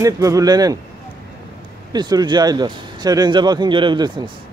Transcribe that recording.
Böbürlenen bir sürü cahil var. Çevrenize bakın, görebilirsiniz.